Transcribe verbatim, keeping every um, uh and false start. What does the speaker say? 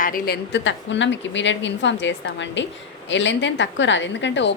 Sari length తక్కువ ఉన్నా మీకు ఇమీడియట్గా ఇన్ఫామ్ చేస్తామండి. ఏ లెంత్ ఏం తక్కువ రాదు, ఎందుకంటే.